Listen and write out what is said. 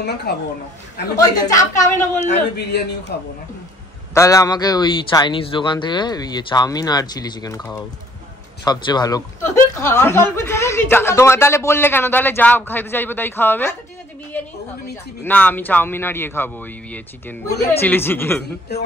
না, খাবো না আমি। ওই তো চাপ খাবে না বললো। আমি বিরিয়ানিও খাবো না। তাহলে আমাকে ওই চাইনিজ দোকান থেকে ইয়ে চাউমিন আর চিলি চিকেন খাওয়াবো, সবচেয়ে ভালো। তোদের খাওয়ার গল্প ছাড়া কিছু। তোমার তাহলে বললে কেন? তাহলে যা খাইতে চাইবে তাই খাওয়াবে। আচ্ছা ঠিক আছে, বিরিয়ানি খাবো, যা। না, আমি চাউমিন আর ইয়ে খাবো, ওই ইয়ে chicken, chilli chicken.